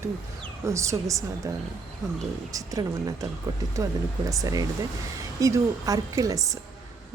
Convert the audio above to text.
ಸೊಗಸಾದ ಒಂದು ಚಿತ್ರಣವನ್ನು ತಂದುಕೊಟ್ಟಿತ್ತು. ಅದನ್ನು ಕೂಡ ಸೆರೆ ಹಿಡಿದೆ. ಇದು ಹರ್ಕ್ಯುಲಸ್.